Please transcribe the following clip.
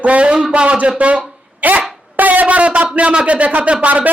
কৌল পাওয়া যেত। একটা এবারত আপনি আমাকে দেখাতে পারবেন?